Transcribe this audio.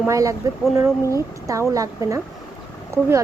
সময় লাগবে 15 মিনিট, তাও লাগবে না, খুবই।